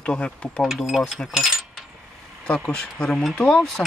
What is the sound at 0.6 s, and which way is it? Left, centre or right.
Mechanisms, centre.